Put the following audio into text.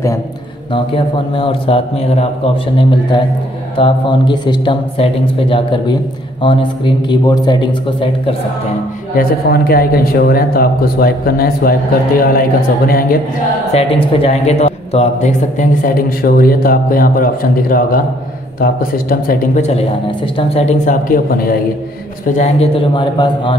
हैं Nokia phone में। और साथ में अगर आपको ऑप्शन नहीं मिलता है तो आप फ़ोन की सिस्टम सेटिंग्स पे जाकर भी on screen keyboard settings को सेट कर सकते हैं। जैसे फ़ोन के आइकन शो हो रहे हैं तो आपको स्वाइप करना है, स्वाइप करते ही वाला आइकन ओपन आएंगे। सेटिंग्स पे जाएंगे तो आप देख सकते हैं कि सेटिंग शो हो रही है, तो आपको यहाँ पर ऑप्शन दिख रहा होगा, तो आपको सिस्टम सेटिंग पे चले जाना है। सिस्टम सेटिंग्स आपकी ओपन हो जाएगी। इस पर जाएंगे तो जो हमारे पास ऑन